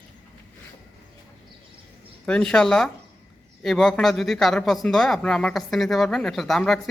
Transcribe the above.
তো ইনশাল্লাহ এই বকনা যদি কারোর পছন্দ হয় আপনারা আমার কাছ থেকে নিতে পারবেন। এটার দাম রাখছি।